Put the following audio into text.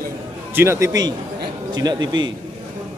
Jinak TV. Jinak TV.